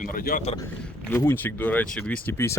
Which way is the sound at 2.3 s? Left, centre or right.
Left.